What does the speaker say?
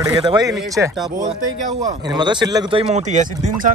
गए थे भाई नीचे। बोलते ही क्या हुआ? इनमें तो सिल्लक तो ही मौत ही है सीधी इंसान।